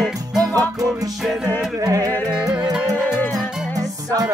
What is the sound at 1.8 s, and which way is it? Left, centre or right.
Music, right.